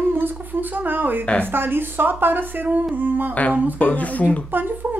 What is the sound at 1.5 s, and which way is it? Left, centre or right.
Speech, right.